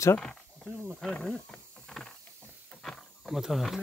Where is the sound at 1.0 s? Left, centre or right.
Centre.